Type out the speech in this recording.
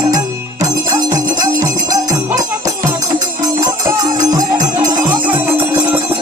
భగవంతులకు.